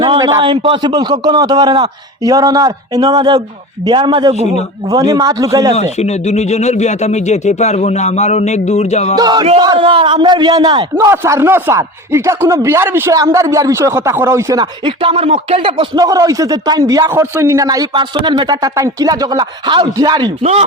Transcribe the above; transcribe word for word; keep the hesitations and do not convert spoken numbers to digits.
না, ইম্পসিবল, কখনো হতে পারে না, your honour. এর মাঝে বিয়ার মাঝে গোপনী মাত লুকাই আছে। শুনো, দুজনের বিয়াতে আমি যেতে পারবো না, আমার অনেক দূর যাওয়া। Your honour, আমরা বিয়া নাই। No sir, no sir, এটা কোনো বিয়ার বিষয়, আমরার বিয়ার বিষয়ে কথা করা হইছে না। একটা আমার মক্কেলটা প্রশ্ন করা হইছে যে তাইন বিয়া করছেন নি না না, এই পার্সোনাল ম্যাটারটা তাইন কিলা জগলা? How dare you! No.